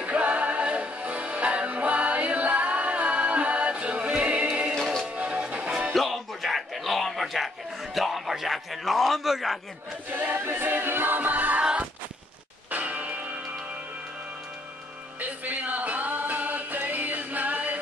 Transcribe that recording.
Cried, and why you lied to me? Lumberjacking, lumberjacking, lumberjacking, lumberjacking. You left me sitting on my. It's been a hard day's night.